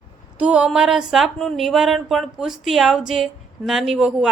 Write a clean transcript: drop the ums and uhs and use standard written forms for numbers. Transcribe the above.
તું અમારા શાપનું નિવારણ પણ પૂછતી આવજે. નાની વહુ.